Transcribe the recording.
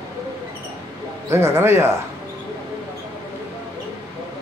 Venga, canalla.